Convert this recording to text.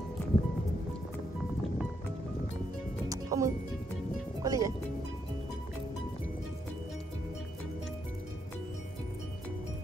Có mưa. Có gì vậy?